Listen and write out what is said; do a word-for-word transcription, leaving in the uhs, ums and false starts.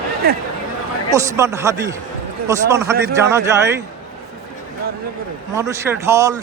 ওসমান হাদি, ওসমান হাদির জানা যায় মানুষের ঢল।